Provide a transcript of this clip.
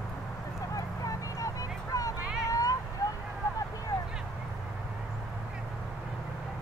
Come up here.